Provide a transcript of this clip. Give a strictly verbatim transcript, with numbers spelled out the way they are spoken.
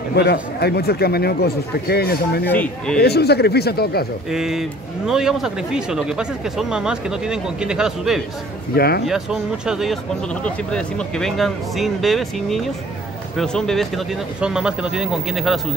Bueno, hay muchos que han venido con sus pequeños, han venido. Sí, eh, es un sacrificio en todo caso. Eh, no digamos sacrificio, lo que pasa es que son mamás que no tienen con quién dejar a sus bebés. ¿Ya? Ya son muchas de ellas, cuando nosotros siempre decimos que vengan sin bebés, sin niños, pero son bebés que no tienen, son mamás que no tienen con quién dejar a sus